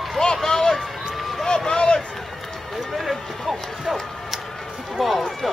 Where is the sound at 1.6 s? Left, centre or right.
Left.